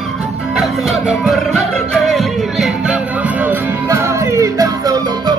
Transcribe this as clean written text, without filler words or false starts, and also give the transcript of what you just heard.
Tan solo por verte, linda, y tan solo por